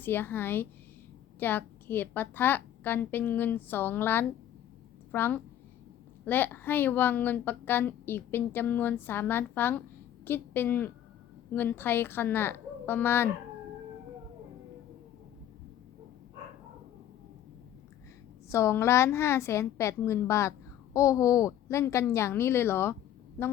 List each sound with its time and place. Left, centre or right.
0.0 s a woman's voice: centre
18.4 s a woman's voice: centre